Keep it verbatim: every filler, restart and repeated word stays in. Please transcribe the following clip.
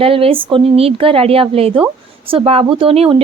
వేసుకొని నీట్గా రెడీ అవ్వలేదు. సో బాబుతోనే ఉండి.